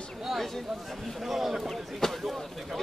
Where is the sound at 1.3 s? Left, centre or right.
Centre.